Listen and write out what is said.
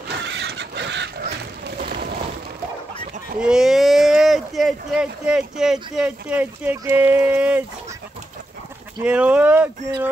Yeah, kids. Get up, get up.